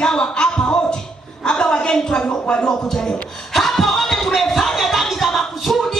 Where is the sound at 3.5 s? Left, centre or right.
Centre.